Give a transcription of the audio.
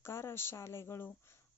ಸರ್ಕಾರ ಶಾಲೆಗಳು.